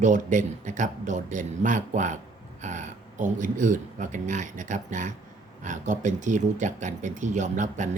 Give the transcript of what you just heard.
โดดเด่นนะครับ โดดเด่นมากกว่า องค์อื่นๆว่ากันง่ายนะครับนะ ก็เป็นที่รู้จักกันเป็นที่ยอมรับกัน